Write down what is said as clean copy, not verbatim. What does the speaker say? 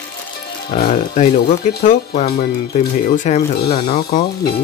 Đầy đủ các kích thước và mình tìm hiểu xem thử là nó có những.